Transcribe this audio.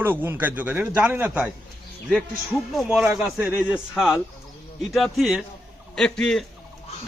গুণ কার্যকারী, এটা জানি না তাই যে একটি শুকনো মরা গাছের এই যে ছাল, এটা দিয়ে একটি।